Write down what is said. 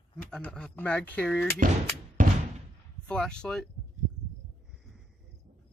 A mag carrier here, flashlight.